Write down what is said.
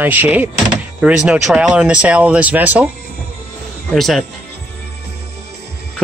Nice shape. There is no trailer in the sail of this vessel. There's that.